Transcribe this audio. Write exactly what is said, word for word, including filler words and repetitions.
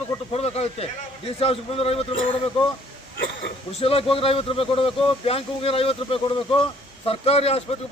ಕೊಟ್ಟು ಕೊಡಬೇಕಾಗುತ್ತೆ. D C ಆಫೀಸ್ಗೆ ಬಂದ್ರೆ ಐವತ್ತು ರೂಪಾಯಿ ಕೊಡಬೇಕು, ಕೃಷಿ ಇಲಾಖೆ ಹೋದ್ರೆ ಐವತ್ತು ರೂಪಾಯಿ ಕೊಡಬೇಕು, ಬ್ಯಾಂಕ್ ಹೋಗಿದ್ರೆ ಐವತ್ತು ರೂಪಾಯಿ ಕೊಡಬೇಕು, ಸರ್ಕಾರಿ ಆಸ್ಪತ್ರೆಗೆ.